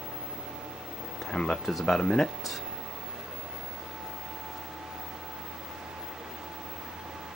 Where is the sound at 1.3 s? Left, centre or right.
Centre.